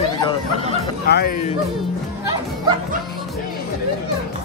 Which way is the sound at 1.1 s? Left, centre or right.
Left.